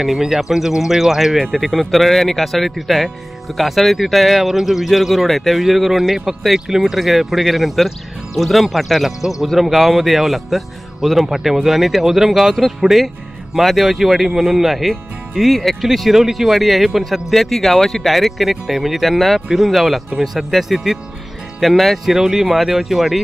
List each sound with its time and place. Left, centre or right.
0.0 s speech: centre
1.4 s speech: centre